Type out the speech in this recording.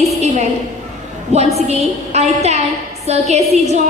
Event. Once again, I thank Sir K.C. John.